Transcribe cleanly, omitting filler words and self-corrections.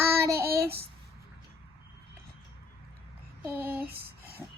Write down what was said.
R S S.